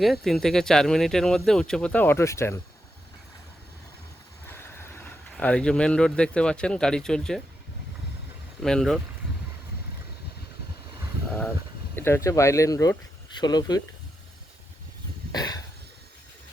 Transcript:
3 থেকে 4 মিনিটের মধ্যে উচ্চপোতা অটো স্ট্যান্ড। আর এই যে মেন রোড দেখতে পাচ্ছেন, গাড়ি চলছে মেন রোড। আর এটা হচ্ছে bylane road, 16 fit.